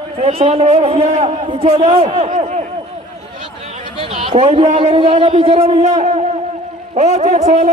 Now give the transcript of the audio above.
Checks वाले भैया पीछे हो जाओ, कोई भी आगे नहीं जाएगा, पीछे रहो भैया। ओ चेक्स वाले।